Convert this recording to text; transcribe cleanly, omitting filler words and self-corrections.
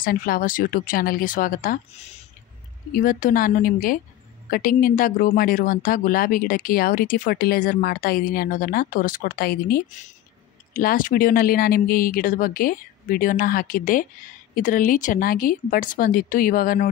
And flowers YouTube ಚಾನಲ್ಗೆ ಸ್ವಾಗತ. ಇವತ್ತು ನಾನು ನಿಮಗೆ ಕಟಿಂಗ್ನಿಂದ ಗ್ರೋ ಮಾಡಿರುವಂಥ ಗುಲಾಬಿ ಗಿಡಕ್ಕೆ ಯಾವ ರೀತಿ ಫರ್ಟಿಲೈಸರ್ ಮಾಡ್ತಾ ಇದ್ದೀನಿ ಅನ್ನೋದನ್ನು ತೋರಿಸ್ಕೊಡ್ತಾ ಇದ್ದೀನಿ. ಲಾಸ್ಟ್ ವಿಡಿಯೋನಲ್ಲಿ ನಾನು ನಿಮಗೆ ಈ ಗಿಡದ ಬಗ್ಗೆ ವಿಡಿಯೋನ ಹಾಕಿದ್ದೆ. ಇದರಲ್ಲಿ ಚೆನ್ನಾಗಿ ಬಡ್ಸ್ ಬಂದಿತ್ತು. ಇವಾಗ ನೋಡಿ.